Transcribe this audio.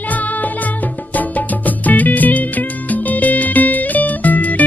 (no speech)